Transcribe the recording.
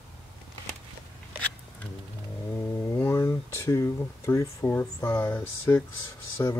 1, 2, 3, 4, 5, 6, 7,